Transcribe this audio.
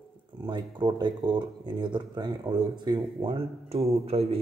Microtek or any other brand, or if you want to try